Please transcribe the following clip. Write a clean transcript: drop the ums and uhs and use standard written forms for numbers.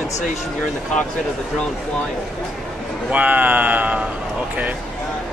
Sensation, you're in the cockpit of the drone flying. Wow. Okay.